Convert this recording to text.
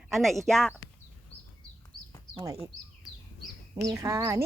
อันไหนอีกย่า ตรงไหนอีก นี่ค่ะ